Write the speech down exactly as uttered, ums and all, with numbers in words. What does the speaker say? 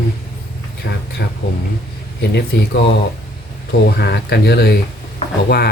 ครับครับผมเห็น FC ก็โทรหากันเยอะเลย บอกว่า